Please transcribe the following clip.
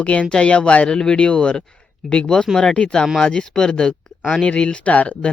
यांच्या या viral व्हिडिओवर big boss मराठीचा माजी स्पर्धक आणि रील स्टार.